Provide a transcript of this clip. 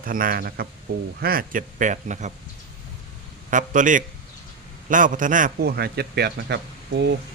ฒนานะครับ ปู่578นะครับ ครับตัวเลข เล่าพัฒนาปู่578นะครับปู่